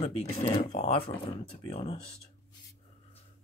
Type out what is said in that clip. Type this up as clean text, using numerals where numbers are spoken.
A big fan of either of them, to be honest.